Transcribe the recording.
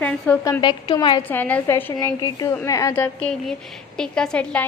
Friends, welcome back to my channel Fashion 92। मैं आज आपके लिए टीका सेट लाई।